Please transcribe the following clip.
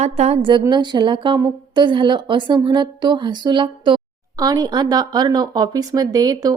आता जगणं शलाकामुक्त झालं असं म्हणत तो हसू लागतो. आणि आता अर्णव ऑफिसमध्ये येतो.